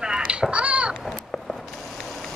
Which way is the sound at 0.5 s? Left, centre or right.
Right.